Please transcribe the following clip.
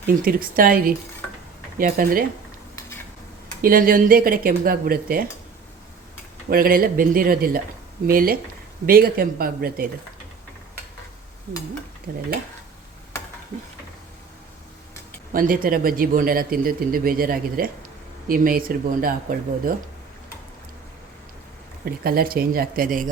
ಹಿಂಗೆ ತಿರುಗಿಸ್ತಾ ಇರಿ, ಯಾಕಂದರೆ ಇಲ್ಲಾಂದರೆ ಒಂದೇ ಕಡೆ ಕೆಂಪಗಾಗ್ಬಿಡುತ್ತೆ, ಒಳಗಡೆ ಎಲ್ಲ ಬೆಂದಿರೋದಿಲ್ಲ, ಮೇಲೆ ಬೇಗ ಕೆಂಪಾಗ್ಬಿಡುತ್ತೆ ಇದು. ಈ ಥರ ಎಲ್ಲ ಒಂದೇ ಥರ ಬಜ್ಜಿ ಬೋಂಡ ಎಲ್ಲ ತಿಂದು ತಿಂದು ಬೇಜಾರಾಗಿದ್ದರೆ ಈ ಮೈಸೂರು ಬೋಂಡ ಹಾಕ್ಕೊಳ್ಬೋದು. ನೋಡಿ, ಕಲರ್ ಚೇಂಜ್ ಆಗ್ತಾಯಿದೆ ಈಗ.